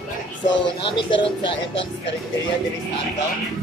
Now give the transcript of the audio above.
So, naa mi karon sa Ethan's Carinderia diri sa Argao.